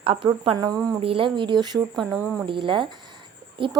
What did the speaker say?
Upload பண்ணவும் முடியல, video shoot பண்ணவும் முடியல. இப்போ.